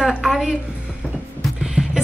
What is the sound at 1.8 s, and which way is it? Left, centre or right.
Music, right.